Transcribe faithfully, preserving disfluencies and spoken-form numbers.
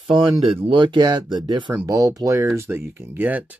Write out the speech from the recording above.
Fun to look at the different ball players that you can get.